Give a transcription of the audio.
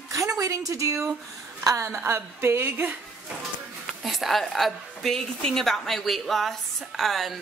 Kind of waiting to do a big thing about my weight loss.